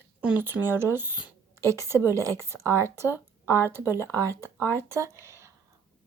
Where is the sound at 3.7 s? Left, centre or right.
Centre.